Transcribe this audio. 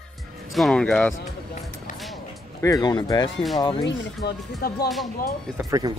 What's going on, guys? We are going to Baskin Robbins. It's a vlog on vlog. It's a freaking